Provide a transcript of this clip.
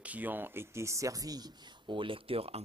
Qui ont été servis aux lecteurs.